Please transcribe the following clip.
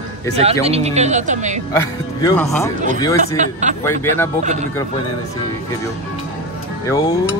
Esse aqui é um... Drink que eu já tomei. Viu? Ouviu esse? Foi bem na boca do microfone, né, nesse review. Eu